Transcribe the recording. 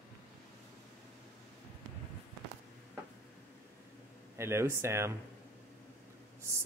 Hello, Sam.